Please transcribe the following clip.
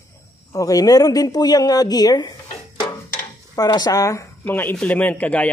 Okay, meron din po yung gear para sa mga implement kagaya.